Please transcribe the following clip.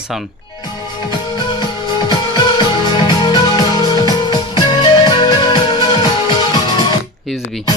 Sound. USB.